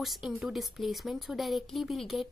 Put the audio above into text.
Force into displacement. So directly we'll get